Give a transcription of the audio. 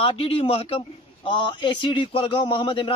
RDD महकम ACD Kulgam Mohammad Imran.